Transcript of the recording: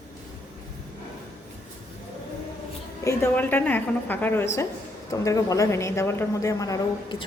এই দেওয়ালটা না এখনও ফাঁকা রয়েছে, তোমাদেরকে বলা হয়নি। এই দেওয়ালটার মধ্যে আমার আরও কিছু।